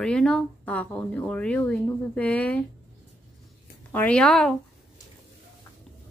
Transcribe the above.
Oreo, no? Takaw ni Oreo, eh, no, bebe? Oreo!